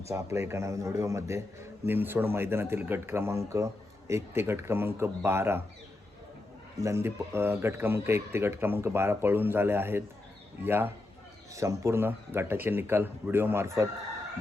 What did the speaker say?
आपल्या एका नवीन व्हिडिओमध्ये निमसोड मैदानातील गट क्रमांक 1 ते गट क्रमांक 12 नंदी गट क्रमांक 1 ते गट क्रमांक 12 पळून झाले आहेत. या संपूर्ण गटाचे निकाल व्हिडिओमार्फत.